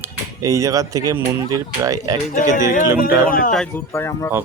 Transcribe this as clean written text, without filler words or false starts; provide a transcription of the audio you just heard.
এই জায়গা থেকে মন্দির প্রায় 1 থেকে 1.5 কিলোমিটার অনেকটাই দূর, তাই আমরা। হবে।